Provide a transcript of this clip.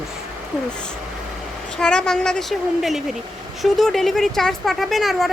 কুরুশ। সারা বাংলাদেশে home delivery. শুধু delivery charge পাঠাবেন আর অর্ডার।